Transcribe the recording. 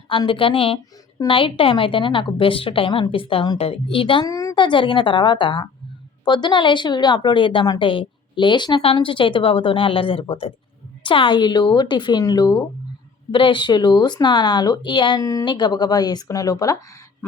అందుకనే night time అయితేనే నాకు బెస్ట్ టైం అనిపిస్తూ ఉంటుంది. ఇదంతా జరిగిన తర్వాత పొద్దున లేచి వీడియో అప్లోడ్ చేద్దామంటే లేచిన కానుంచి చైతుబాబుతోనే అల్లరి సరిపోతుంది. ఛాయిలు, టిఫిన్లు, బ్రష్లు, స్నానాలు ఇవన్నీ గబగబా చేసుకునే లోపల.